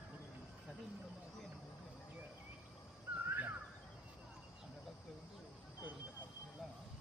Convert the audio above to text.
ஒரு கதை மூலமாகவே நம்ம வந்து நிறைய கற்றுக்கலாம். அந்த காலத்தில் வந்து புத்தர் இருந்த காலத்துலலாம்.